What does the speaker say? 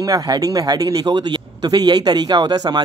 में हेडिंग में हेडिंग लिखोगे तो फिर यही तरीका होता है।